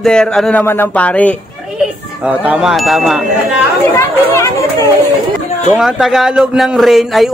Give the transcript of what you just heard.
Ano naman ang pari? Priest. Oh, tama, tama. Sinabi ni Anit eh. Kung ang Tagalog ng rain ay